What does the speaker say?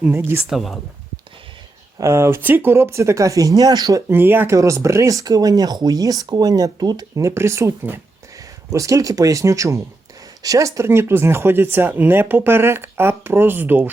Не діставало. В цій коробці така фігня, що ніяке розбризкування, хуїскування тут не присутнє. Оскільки поясню чому. Шестерні тут знаходяться не поперек, а проздовж.